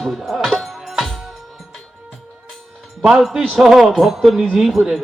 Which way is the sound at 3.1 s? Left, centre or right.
Centre.